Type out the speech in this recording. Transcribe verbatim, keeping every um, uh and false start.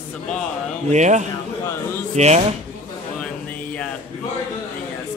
Sbarro, which Yeah. is now closed. Yeah. When the, uh, the uh,